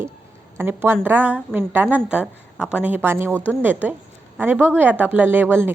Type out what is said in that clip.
आणि 15 मिनटानंतर आपण हे पाणी ओतून देतोय आणि बघूयात आपलं लेवल.